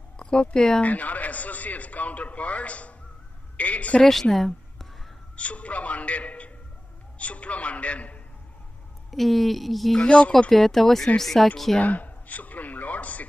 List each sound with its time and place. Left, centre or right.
0.2 s speech: centre
0.8 s a man's voice: left
4.0 s a woman's voice: centre
5.3 s a man's voice: left
9.1 s a woman's voice: centre
10.0 s a man's voice: left
10.5 s a woman's voice: centre
11.8 s a sound: left